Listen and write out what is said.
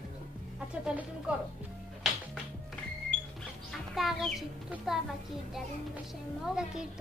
আচ্ছা, তাহলে তুমি করো। আতা গাছে তোতা পাখি, ডালিম গাছে মৌ পাখি।